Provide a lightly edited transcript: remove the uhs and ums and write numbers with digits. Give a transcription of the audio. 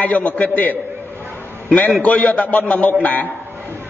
យកមកគិតទៀត មិនអង្គុយយកតែប៉ុនមួយមុខណា។